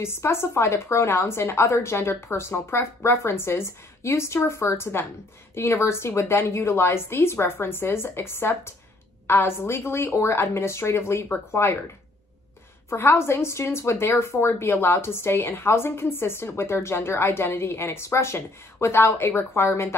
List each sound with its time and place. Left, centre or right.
0.0 s a woman's voice: left
12.9 s a woman's voice: left